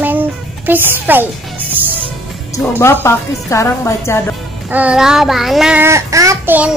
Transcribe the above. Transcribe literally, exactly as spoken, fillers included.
Main fish face. Coba pakai sekarang baca doa. Rabbana atina.